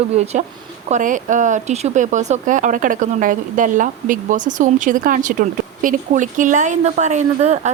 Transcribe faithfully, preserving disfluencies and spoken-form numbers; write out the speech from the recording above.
ഉപയോഗിച്ച കുറേ ടിഷ്യൂ പേപ്പേഴ്സൊക്കെ അവിടെ കിടക്കുന്നുണ്ടായിരുന്നു. ഇതെല്ലാം big boss zoom ചെയ്ത് കാണിച്ചിട്ടുണ്ട്. പിന്നെ കുളിക്കില്ല എന്ന് പറയുന്നത്.